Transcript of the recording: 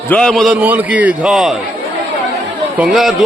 জয় মদন মোহন কি জয়। সঙ্গে।